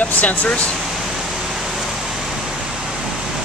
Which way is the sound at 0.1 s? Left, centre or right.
Left.